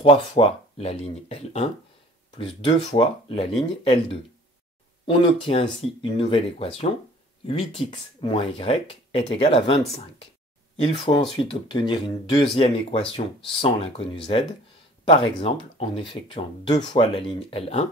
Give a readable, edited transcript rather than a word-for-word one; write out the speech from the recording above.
3 fois la ligne L1 plus 2 fois la ligne L2. On obtient ainsi une nouvelle équation, 8x moins y est égal à 25. Il faut ensuite obtenir une deuxième équation sans l'inconnu z, par exemple en effectuant deux fois la ligne L1.